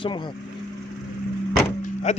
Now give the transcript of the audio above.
سموها.